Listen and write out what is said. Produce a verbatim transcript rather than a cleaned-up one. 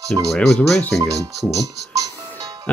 In a way, it was a racing game, come on.